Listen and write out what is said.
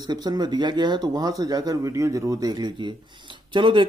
Description में दिया गया है, तो वहां से जाकर वीडियो जरूर देख लीजिए। चलो।